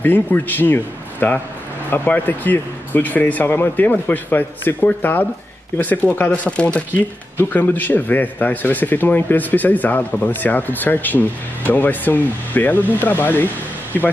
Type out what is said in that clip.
Bem curtinho, tá? A parte aqui do diferencial vai manter, mas depois vai ser cortado e vai ser colocado essa ponta aqui do câmbio do Chevette, tá? Isso vai ser feito uma empresa especializada para balancear tudo certinho. Então vai ser um belo de um trabalho aí que vai